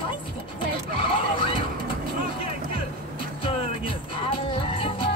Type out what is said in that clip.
Okay, good. Try that again.